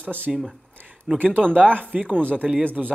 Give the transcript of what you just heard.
Acima. No quinto andar ficam os ateliês dos